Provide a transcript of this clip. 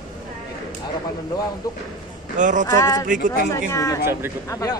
Harapan dan doa untuk Roadshow berikutnya mungkin. Roadshow berikutnya. Ya.